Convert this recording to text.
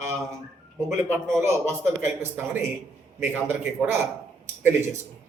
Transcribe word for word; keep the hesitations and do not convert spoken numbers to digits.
బొబ్బిలిపట్నంలో వసతులు కల్పిస్తామని మీకు అందరికీ కూడా తెలియజేసుకుంటాం.